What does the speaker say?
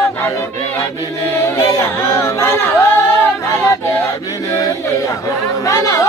Bana o. Bana.